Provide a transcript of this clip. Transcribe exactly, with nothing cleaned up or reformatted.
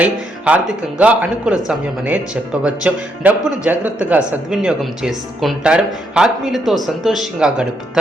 ఆర్థికంగా అనుకూల సమయం అనే చెప్పవచ్చు. డబ్బును జాగ్రత్తగా సద్వినియోగం చేసుకుంటారు. ఆత్మీయులతో సంతోషంగా గడుపుతారు.